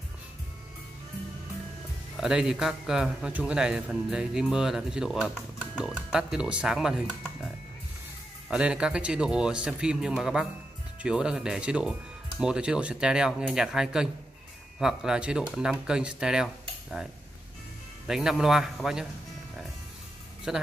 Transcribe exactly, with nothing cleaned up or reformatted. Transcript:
Ở đây thì các nói chung cái này phần đây dimmer là cái chế độ độ tắt cái độ sáng màn hình. Đấy. Ở đây là các cái chế độ xem phim, nhưng mà các bác chủ yếu là để chế độ một là chế độ stereo nghe nhạc hai kênh, hoặc là chế độ năm kênh stereo. Đấy. Đánh năm loa các bác nhé. Đấy. Rất là